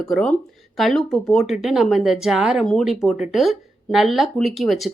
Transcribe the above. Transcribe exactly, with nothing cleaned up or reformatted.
இருக்கிறோம். கல் உப்பு போட்டுட்டு நம்ம இந்த ஜாரை மூடி போட்டுட்டு நல்லா குலுக்கி வச்சு.